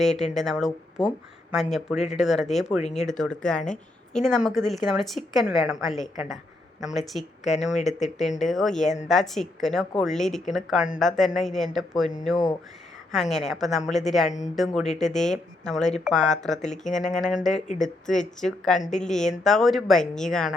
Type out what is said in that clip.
ആയിട്ടുണ്ട്. നമ്മൾ ഉപ്പും മഞ്ഞൾപ്പൊടി ഇട്ടിട്ട് വെറുതെ പുഴുങ്ങിയെടുത്ത് കൊടുക്കുകയാണ്. ഇനി നമുക്കിതിലേക്ക് നമ്മൾ ചിക്കൻ വേണം അല്ലേ? കണ്ട, നമ്മൾ ചിക്കനും എടുത്തിട്ടുണ്ട്. ഓ എന്താ ചിക്കനൊക്കെ ഉള്ളിരിക്കണ് കണ്ടാൽ തന്നെ ഇനി എന്റെ പൊന്നോ. അങ്ങനെ അപ്പം നമ്മളിത് രണ്ടും കൂടിയിട്ട് ഇതേ നമ്മളൊരു പാത്രത്തിലേക്ക് ഇങ്ങനെ ഇങ്ങനെ കണ്ട് എടുത്ത് വെച്ചു. കണ്ടില്ലേ എന്താ ഒരു ഭംഗി കാണാൻ.